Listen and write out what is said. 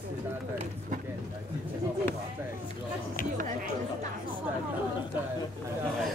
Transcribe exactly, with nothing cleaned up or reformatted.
是大家在。